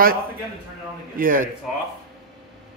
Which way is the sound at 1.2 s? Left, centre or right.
Right.